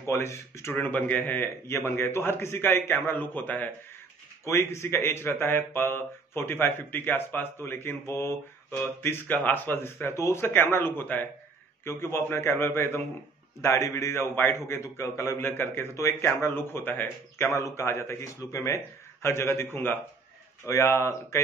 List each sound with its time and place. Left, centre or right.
0.0 s speech: left
0.7 s a man's voice: left
1.8 s speech: left
4.5 s speech: left
13.6 s speech: left
14.3 s a man's voice: left
14.6 s speech: left
16.6 s speech: left
17.5 s speech: left
17.8 s speech: left
20.6 s speech: left